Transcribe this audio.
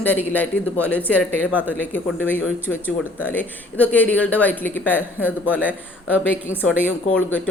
അരികിലായിട്ട് ഇതുപോലെ ഒരു ചിരട്ടയിലെ പാത്രത്തിലേക്ക് കൊണ്ടുപോയി ഒഴിച്ച് വെച്ച് കൊടുത്താൽ ഇതൊക്കെ എലികളുടെ വയറ്റിലേക്ക് ഇതുപോലെ ബേക്കിംഗ് സോഡയും കോൾഗേറ്റും.